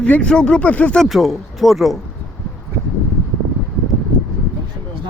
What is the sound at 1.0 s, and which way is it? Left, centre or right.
Speech, centre.